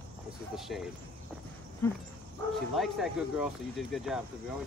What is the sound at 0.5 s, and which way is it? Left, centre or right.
Speech, centre.